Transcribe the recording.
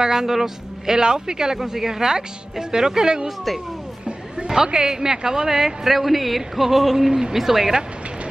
Pagando el outfit que le conseguí a Rax. Espero que le guste. Ok, me acabo de reunir con mi suegra.